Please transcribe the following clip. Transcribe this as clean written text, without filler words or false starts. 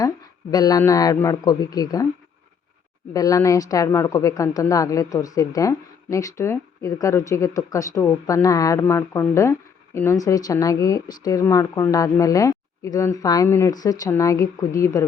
ಬೆಲ್ಲನ ಆ್ಯಡ್ ಮಾಡ್ಕೋಬೇಕೀಗ. ಬೆಲ್ಲನ ಎಷ್ಟು ಆ್ಯಡ್ ಮಾಡ್ಕೋಬೇಕಂತಂದು ಆಗಲೇ ತೋರಿಸಿದ್ದೆ. ನೆಕ್ಸ್ಟು ಇದಕ್ಕೆ ರುಚಿಗೆ ತಕ್ಕಷ್ಟು ಉಪ್ಪನ್ನು ಆ್ಯಡ್ ಮಾಡಿಕೊಂಡು ಇನ್ನೊಂದು ಸರಿ ಚೆನ್ನಾಗಿ ಸ್ಟಿರ್ ಮಾಡ್ಕೊಂಡಾದಮೇಲೆ ಇದೊಂದು 5 ಮಿನಿಟ್ಸು ಚೆನ್ನಾಗಿ ಕುದಿ.